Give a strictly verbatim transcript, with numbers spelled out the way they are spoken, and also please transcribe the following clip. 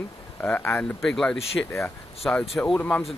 Uh, and a big load of shit there. So to all the mums and